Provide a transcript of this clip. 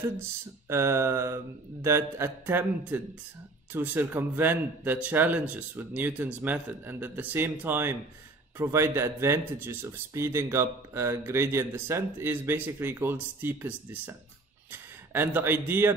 Methods that attempted to circumvent the challenges with Newton's method and at the same time provide the advantages of speeding up gradient descent is basically called steepest descent. And the idea